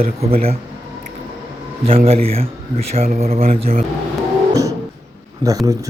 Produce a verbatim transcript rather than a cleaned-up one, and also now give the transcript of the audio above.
কুমিল্লা জাঙ্গালিয়া বিশাল বড় বাণিজ্য মেলা।